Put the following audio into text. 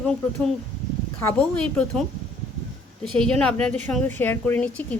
এবং প্রথম খাবও এই প্রথম, তো সেই জন্য আপনাদের সঙ্গে শেয়ার করে নিচ্ছি।